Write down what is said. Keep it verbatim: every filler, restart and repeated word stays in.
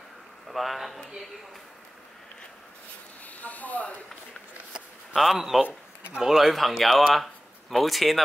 拜拜。拍拖啊！嚇，冇冇女朋友啊？冇錢啊！